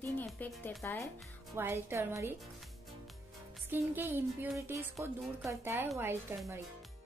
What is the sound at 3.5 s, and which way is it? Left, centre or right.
Music, centre.